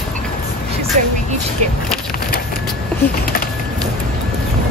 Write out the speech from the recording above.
She said we each get.